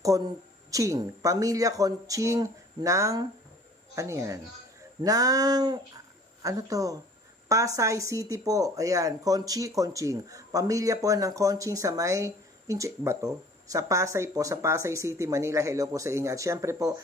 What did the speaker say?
Conching. Pamilya Conching ng, ano yan? Ng, ano to? Pasay City po. Ayan, Conchi, Conching. Pamilya po ng Conching sa may, Incheck ba to? Sa Pasay po, sa Pasay City, Manila. Hello po sa inyo. At syempre po,